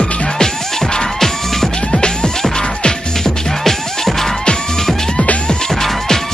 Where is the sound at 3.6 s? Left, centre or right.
Centre.